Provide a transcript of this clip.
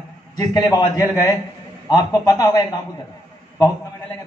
जिसके लिए बाबा जेल गए। आपको पता होगा, एग्जाम्पल देना, बहुत समय नहीं लेंगे।